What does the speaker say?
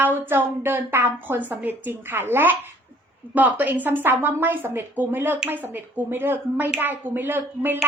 เราจงเดินตามคนสำเร็จจริงค่ะ และ บอกตัวเองซ้ำๆว่าไม่สำเร็จกูไม่เลิก ไม่สำเร็จกูไม่เลิก ไม่ได้กูไม่เลิก ไม่